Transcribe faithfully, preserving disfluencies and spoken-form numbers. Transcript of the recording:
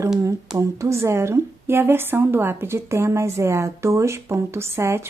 um ponto zero e a versão do app de temas é a dois ponto sete.